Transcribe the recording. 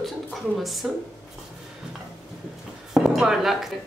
Kurumasın. Yuvarlak.